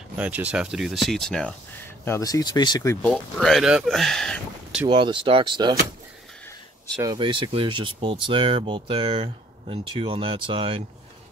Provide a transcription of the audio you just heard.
I just have to do the seats now. Now the seats basically bolt right up to all the stock stuff. So basically there's just bolts there, bolt there, then two on that side.